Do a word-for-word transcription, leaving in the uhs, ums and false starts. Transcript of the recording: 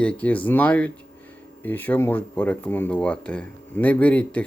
Які знають і що можуть порекомендувати. Не беріть тих.